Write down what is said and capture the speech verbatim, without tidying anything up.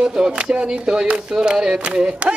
と汽車にとゆすられて。